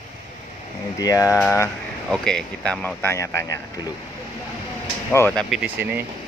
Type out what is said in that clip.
Ini dia. Oke, kita mau tanya-tanya dulu. Oh, tapi di sini.